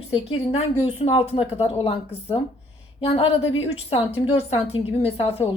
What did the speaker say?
Yüksek yerinden göğsün altına kadar olan kısım. Yani arada bir 3 santim 4 santim gibi mesafe.